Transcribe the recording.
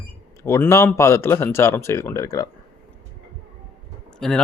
1ஆம் பாதத்தில் சஞ்சாரம் செய்து கொண்டிருக்கிறார்.